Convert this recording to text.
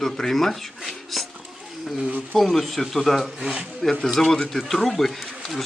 Приймач, повністю туди заводити труби.